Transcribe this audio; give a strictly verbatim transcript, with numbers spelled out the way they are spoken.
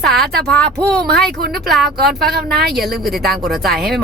สาจะพาผู้มาให้คุณหรือเปล่าก่อนฟังคำนายอย่าลืมกดติดตามกดหัวใจให้